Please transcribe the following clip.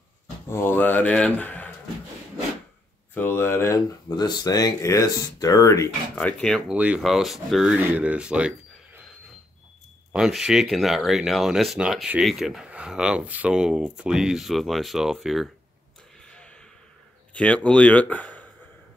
All that in. Fill that in. But this thing is sturdy. I can't believe how sturdy it is. Like, I'm shaking that right now and it's not shaking. I'm so pleased with myself here. Can't believe it.